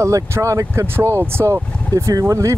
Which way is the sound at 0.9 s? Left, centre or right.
Right.